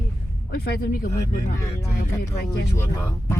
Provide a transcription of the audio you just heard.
โอ้ยไฟตรงนี้ก็มืดพุ่นเนาะ ไฟแจ้ง ที่หนองป